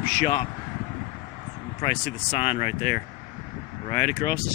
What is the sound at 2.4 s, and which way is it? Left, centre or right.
Speech, left.